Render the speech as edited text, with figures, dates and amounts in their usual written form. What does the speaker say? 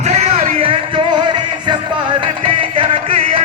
ஜோடி செம்பருத்தி எனக்கு.